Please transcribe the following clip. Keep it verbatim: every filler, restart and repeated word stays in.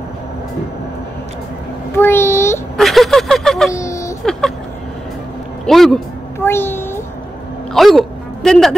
뿌이. 뿌이. 어이구. 뿌이. 어이구. 된다.